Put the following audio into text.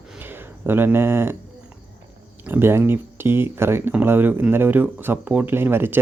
അതുപോലെ തന്നെ bank Nifty നമ്മളൊരു ഇന്നലെ ഒരു സപ്പോർട്ട് ലൈൻ വരച്ച.